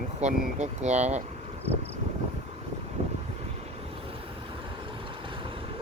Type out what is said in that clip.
คนก็กลัวครับ